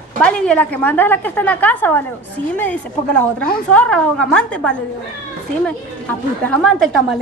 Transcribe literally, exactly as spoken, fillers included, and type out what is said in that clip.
Vale, y la que manda es la que está en la casa, vale. Sí, me dice, porque las otras son zorras, son amantes, vale. Digo, sí, me, ah, pues usted es amante, el tamal.